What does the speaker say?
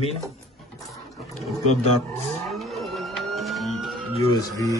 I've got that USB.